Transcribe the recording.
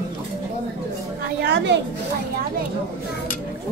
Ayame, ayame.